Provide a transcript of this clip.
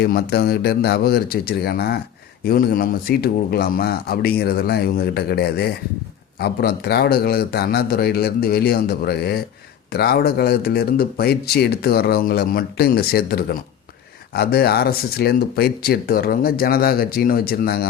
மற்றவங்ககிட்டேருந்து அபகரித்து வச்சுருக்கானா, இவனுக்கு நம்ம சீட்டு கொடுக்கலாமா அப்படிங்கிறதெல்லாம் இவங்கக்கிட்ட கிடையாது. அப்புறம் திராவிட கழகத்தை அண்ணாதுரையிலேருந்து வெளியே வந்த பிறகு திராவிட கழகத்திலேருந்து பயிற்சி எடுத்து வர்றவங்களை மட்டும் இங்கே சேர்த்துருக்கணும். அது ஆர்எஸ்எஸ்லேருந்து பயிற்சி எடுத்து வர்றவங்க ஜனதா கட்சின்னு வச்சுருந்தாங்க.